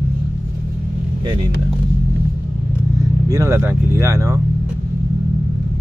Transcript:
Qué lindo. Vieron la tranquilidad, ¿no?